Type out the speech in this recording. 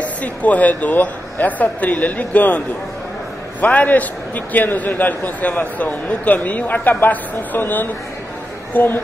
Esse corredor, essa trilha ligando várias pequenas unidades de conservação no caminho, acabasse funcionando como